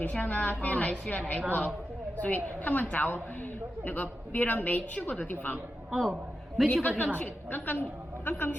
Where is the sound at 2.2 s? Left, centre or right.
Left.